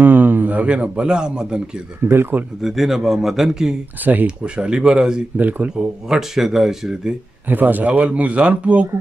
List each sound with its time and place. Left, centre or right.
0.0 s a man's voice: right; by 1.6 s centre
2.0 s speech: right
2.6 s a man's voice: centre
4.0 s speech: right
5.4 s speech: right
6.0 s speech: centre
7.4 s speech: right